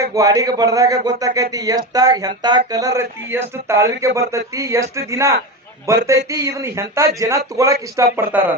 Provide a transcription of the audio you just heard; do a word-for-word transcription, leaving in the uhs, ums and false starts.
ಗ್ವಾಡಿಗೆ ಬಡ್ದಾಗ ಗೊತ್ತಾಕೈತಿ ಎಷ್ಟ ಎಂತ ಕಲರ್ ಐತಿ, ಎಷ್ಟ್ ತಾಳ್ವಿಕೆ ಬರ್ತೈತಿ, ಎಷ್ಟ್ ದಿನ ಬರ್ತೈತಿ, ಇದನ್ನ ಎಂತ ಜನ ತಗೊಳಕ್ ಇಷ್ಟ ಪಡ್ತಾರ.